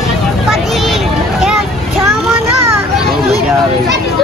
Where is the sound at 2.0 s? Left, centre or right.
Centre.